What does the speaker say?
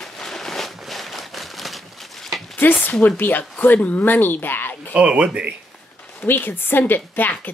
This would be a good money bag. Oh, it would be. We could send it back.